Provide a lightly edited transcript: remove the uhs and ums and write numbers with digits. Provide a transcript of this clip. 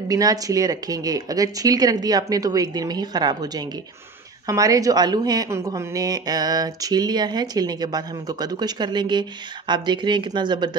बिना छीले रखेंगे। अगर छील के रख दिया आपने तो वो एक दिन में ही ख़राब हो जाएंगे। हमारे जो आलू हैं उनको हमने छील लिया है। छीलने के बाद हम इनको कद्दूकश कर लेंगे। आप देख रहे हैं कितना ज़बरदस्त।